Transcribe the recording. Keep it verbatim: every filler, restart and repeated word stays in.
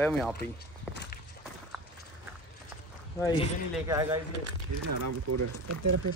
हम यहाँ पे ही भाई। मुझे नहीं लेके आएगा इसलिए इतने आराम को रहे। तेरे पे।